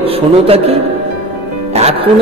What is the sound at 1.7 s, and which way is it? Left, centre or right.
Music, right.